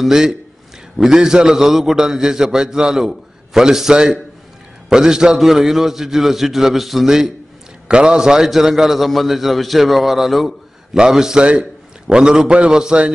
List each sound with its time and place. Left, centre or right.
0.0 s a man's voice: centre
7.9 s a man's voice: centre